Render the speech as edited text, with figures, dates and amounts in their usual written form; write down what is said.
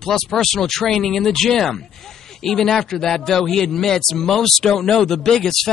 Plus personal training in the gym. Even after that, though, he admits most don't know the biggest